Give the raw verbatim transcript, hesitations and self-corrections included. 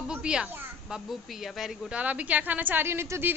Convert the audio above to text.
बब्बू पिया, बब्बू पिया, very good. और अभी क्या खाना चाह रही हो नीतू दीदी?